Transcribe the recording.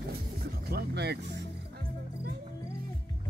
Club Mix.